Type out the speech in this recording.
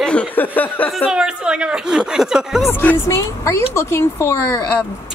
This is the worst feeling I've ever had in my entire Excuse me, are you looking for a